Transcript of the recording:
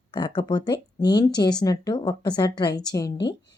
కాకపోతే నేను చేసినట్టు ఒక్కసారి ట్రై చేయండి.